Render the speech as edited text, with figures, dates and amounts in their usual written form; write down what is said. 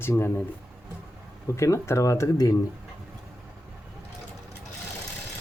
అనేది. ఓకేనా? తర్వాతకి దీన్ని.